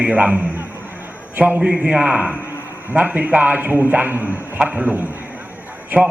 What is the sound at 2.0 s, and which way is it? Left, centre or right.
A man's voice, right.